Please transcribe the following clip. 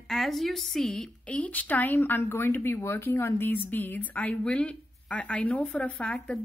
As you see, each time I'm going to be working on these beads, I know for a fact that